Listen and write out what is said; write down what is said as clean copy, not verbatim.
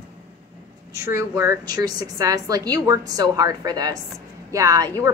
True work, true success. Like, you worked so hard for this. Yeah, you were